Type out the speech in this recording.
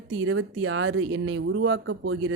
2026 என்னை உருவாக்கப் போகிறது.